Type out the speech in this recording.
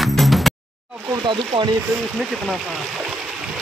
आपको बता दूं पानी तो इसमें कितना था।